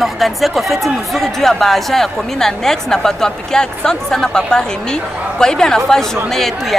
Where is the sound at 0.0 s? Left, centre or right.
Centre.